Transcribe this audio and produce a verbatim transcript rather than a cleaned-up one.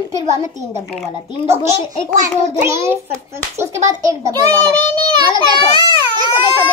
फिर बाद में तीन डब्बों वाला, तीन डब्बों से एक को जोड़ देना है, उसके बाद एक डब्बे वाला। मतलब देखो देखो देखो।